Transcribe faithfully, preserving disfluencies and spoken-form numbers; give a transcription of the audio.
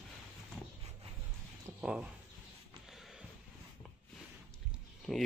वाह। ये।